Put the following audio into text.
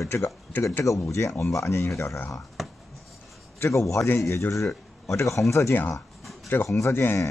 这个5键，我们把按键映射调出来哈。这个5号键，也就是这个红色键啊，这个红色键。